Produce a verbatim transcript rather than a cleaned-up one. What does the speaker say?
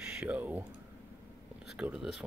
Show. We'll just go to this one.